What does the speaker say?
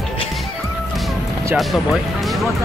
Chato boy.